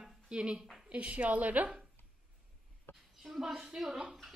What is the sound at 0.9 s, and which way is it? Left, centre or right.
Speech, right.